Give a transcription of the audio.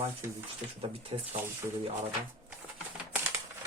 Çözdük işte, şurada bir test kaldı şöyle bir arada.